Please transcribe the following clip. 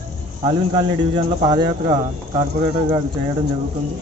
Alvin colony డివిజన్లో పాదయాత్ర corporator గారు చేయడం జరుగుతుంది.